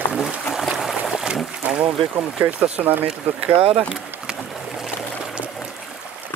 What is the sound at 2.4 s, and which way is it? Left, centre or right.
Speech, right.